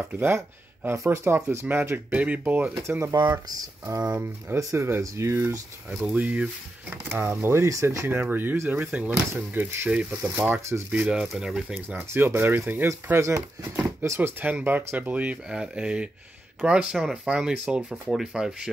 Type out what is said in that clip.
After that, first off, this Magic Baby Bullet. It's in the box. I listed it as used, I believe. The lady said she never used it. Everything looks in good shape, but the box is beat up and everything's not sealed, but everything is present. This was 10 bucks, I believe, at a garage sale, and it finally sold for 45.